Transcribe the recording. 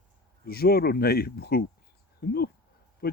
Жор у неї був. Ну,